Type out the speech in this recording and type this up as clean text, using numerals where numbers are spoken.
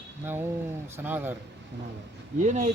ನಾವು ಸನಾದಾರ. ಏನಾಯ್ತು?